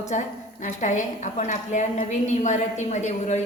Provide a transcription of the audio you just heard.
नाश्ता आहे. आपण आपल्या नवीन इमारतीमध्ये उरळी.